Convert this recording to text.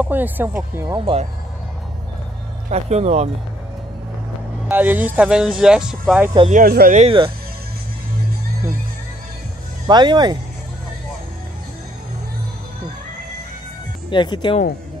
Conhecer um pouquinho, vamos embora. Aqui o nome. Ali a gente tá vendo o Jurassic Park ali, ó, Juarez. Vai ali, mãe. E aqui tem um.